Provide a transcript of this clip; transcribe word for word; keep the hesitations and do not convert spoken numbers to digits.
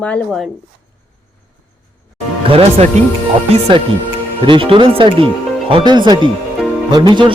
मालवण. घरासाठी, ऑफिससाठी, रेस्टॉरंटसाठी, हॉटेलसाठी फर्निचर.